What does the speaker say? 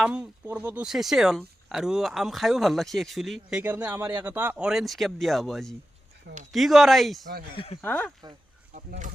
আম পৰ্বটো শেষেই হ'ল আৰু আম খায়ো ভাল লাগছে একচুৱেলি। সেইকাৰণে আমাৰ ইয়াক এটা অৰেঞ্জ কেপ দিয়া হ'ব আজি। কি কৰ ৰাইজ? হা। আপোনাৰ।